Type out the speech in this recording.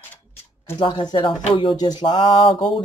Because like I said, I feel you're just like, oh, all